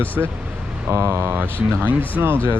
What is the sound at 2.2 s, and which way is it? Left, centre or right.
Speech, right.